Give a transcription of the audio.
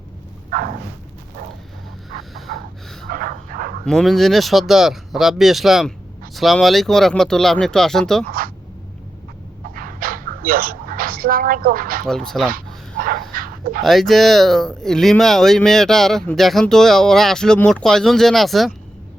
মোমিন জিনের সর্দার রাব্বি ইসলাম, সালাম আলাইকুম রহমতুল্লাহ। আপনি একটু আসেন তো। আসসালামু আলাইকুম। ওয়ালাইকুম সালাম। এই যে লিমা, ওই মেয়েটার দেখেন তো ওরা আসলে মোট কয়জন জেন আছে?